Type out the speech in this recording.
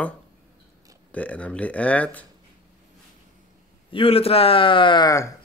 Det er nemlig et juletre!